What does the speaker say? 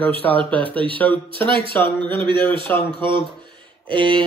Star's birthday. So tonight's song, we're going to be doing a song called